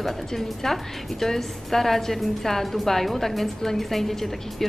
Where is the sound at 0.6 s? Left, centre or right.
Centre.